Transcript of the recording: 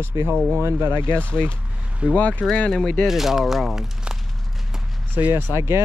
To be hole one, but I guess we walked around and we did it all wrong. So yes, I guess.